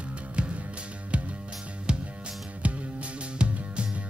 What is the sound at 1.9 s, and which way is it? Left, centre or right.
Music, centre.